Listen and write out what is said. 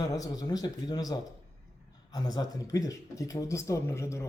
Раз розвернуся і поїду назад. А назад ти не поїдеш, тільки в одну сторону вже дорога.